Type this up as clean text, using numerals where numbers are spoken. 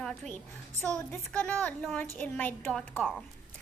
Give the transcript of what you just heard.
Not read. So this gonna launch in my .com.